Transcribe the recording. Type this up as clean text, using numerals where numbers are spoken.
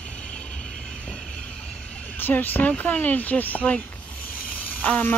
So Snowcone is just like